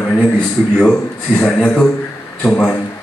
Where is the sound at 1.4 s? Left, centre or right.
Centre.